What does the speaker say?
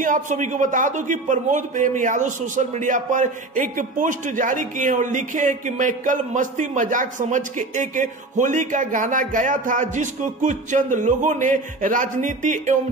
आप सभी को बता दूं कि प्रमोद प्रेमी यादव सोशल मीडिया पर एक पोस्ट जारी किए हैं और लिखे हैं कि मैं कल मस्ती मजाक समझ के एक होली का गाना गाया था, जिसको कुछ चंद लोगों ने राजनीति एवं।